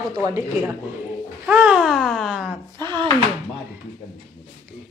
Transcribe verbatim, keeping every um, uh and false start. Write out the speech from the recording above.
Gũtwandĩkĩra. Ah, thayũ. Mandĩkĩte mũno mũno.